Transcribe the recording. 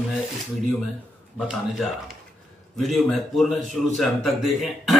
मैं इस वीडियो में बताने जा रहा हूँ। वीडियो महत्वपूर्ण है, शुरू से अंत तक देखें।